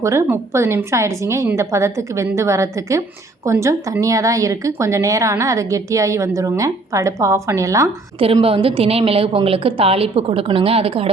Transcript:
ஒரு 30 நிமிஷம் ஆயிடுச்சுங்க. இந்த பதத்துக்கு வெந்து வரத்துக்கு கொஞ்சம் தண்ணியாக தான் இருக்குது. கொஞ்சம் நேரம் ஆனால் அது கெட்டியாகி வந்துருங்க. இப்போ அடுப்பை ஆஃப் பண்ணிடலாம். திரும்ப வந்து திணை மிளகு பொங்கலுக்கு தாளிப்பு கொடுக்கணுங்க. அதுக்கு.